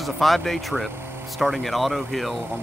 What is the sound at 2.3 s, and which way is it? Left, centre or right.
Speech, right.